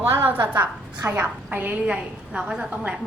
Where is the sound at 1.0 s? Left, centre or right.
Right.